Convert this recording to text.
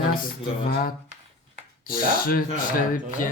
Raz, dwa, trzy, cztery, pięć.